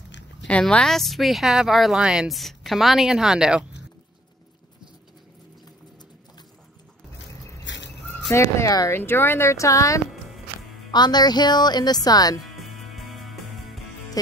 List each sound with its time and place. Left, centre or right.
0.5 s speech: centre
2.2 s speech: centre
8.3 s speech: left
9.5 s speech: left
10.9 s speech: left
12.4 s music: centre
14.2 s music: left